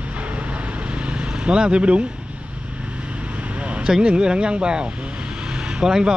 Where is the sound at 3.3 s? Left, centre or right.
Right.